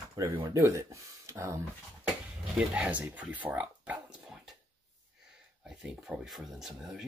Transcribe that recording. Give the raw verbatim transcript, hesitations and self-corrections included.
Whatever you want to do with it. Um, it has a pretty far out balance point. I think probably further than some of the others.